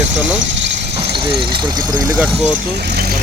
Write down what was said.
చెప్తున్నాం. ఇది ఇప్పటికిప్పుడు ఇల్లు కట్టుకోవచ్చు.